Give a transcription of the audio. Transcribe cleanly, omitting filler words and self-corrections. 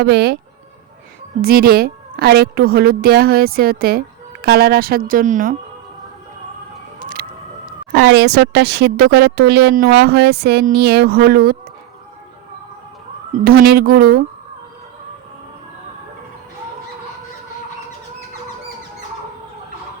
হবে জিরে আর একটু হলুদ দেওয়া হয়েছে ওতে কালার আসার জন্য। আর এঁচোড়টা সিদ্ধ করে তুলে নেওয়া হয়েছে, নিয়ে হলুদ, ধনির গুঁড়ো,